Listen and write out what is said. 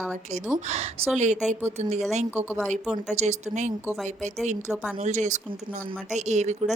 రావట్లేదు. So late అయిపోతుంది కదా. ఇంకొక వైపు వంట చేస్తూనే ఇంకో వైపు అయితే ఇంట్లో పనులు చేసుకుంటున్నాను అనమాట. ఏవి కూడా.